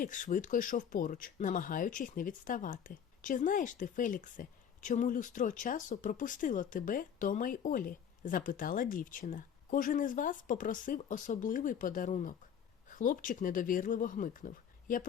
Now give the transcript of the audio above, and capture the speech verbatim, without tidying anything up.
Швидко йшов поруч, намагаючись не відставати. Чи знаєш ти, Феліксе, чому люстро часу пропустило тебе, Тома й Олі? Запитала дівчина. Кожен із вас попросив особливий подарунок. Хлопчик недовірливо гмикнув. Я.